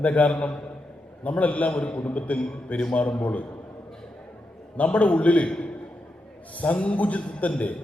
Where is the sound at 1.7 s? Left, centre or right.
Left.